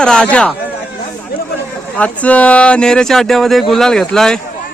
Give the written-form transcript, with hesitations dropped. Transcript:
राजा आज नेरेच्या अड्ड्यामध्ये गुलाल घेतलाय.